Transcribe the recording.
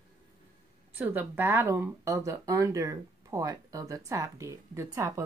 To the bottom of the under part of the top deck, the top of